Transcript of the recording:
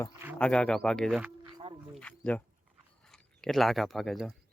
આગા આગા ભાગે જો, જો કેટલા આગા ભાગે જો.